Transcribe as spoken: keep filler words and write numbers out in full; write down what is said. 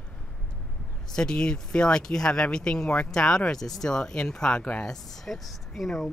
So do you feel like you have everything worked out, or is it still in progress? It's, you know,